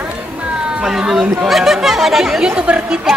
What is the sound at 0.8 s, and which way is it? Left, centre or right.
Speech, centre.